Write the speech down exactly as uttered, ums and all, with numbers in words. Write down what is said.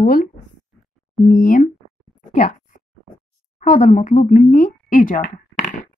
ميم كاف. هذا المطلوب مني إيجاده.